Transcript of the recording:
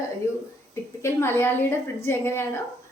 ഒരു ടിപ്പിക്കൽ മലയാളിയുടെ ഫ്രിഡ്ജ് എങ്ങനെയാണോ